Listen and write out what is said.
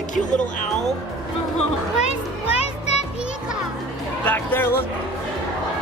Cute little owl. Where's the peacock? Back there, look.